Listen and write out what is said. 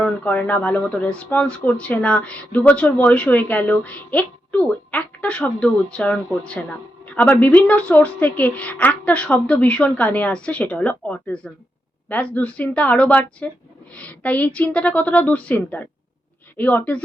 করে না, ভালো মতো রেসপন্স করছে না, 2 বছর বয়স হয়ে গেল, একটু একটা শব্দ উচ্চারণ করছে না। আবার বিভিন্ন সোর্স থেকে একটা শব্দ ভীষণ কানে আসছে, সেটা হলো অটিজম। ব্যাস, দুশ্চিন্তা আরও বাড়ছে। তাই এই চিন্তাটা কতটা দুশ্চিন্তার। এই অটিজম।